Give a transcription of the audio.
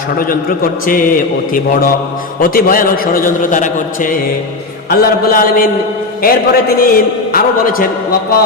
ষড়যন্ত্র করছে, অতি বড় অতি ভয়ানক ষড়যন্ত্র তারা করছে। আল্লাহ রাব্বুল আলামিন এরপরে তিনি আরো বলেছেন,